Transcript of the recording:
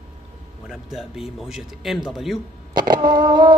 ونبدأ بموجة MW.